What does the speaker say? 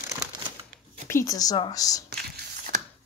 Pizza sauce.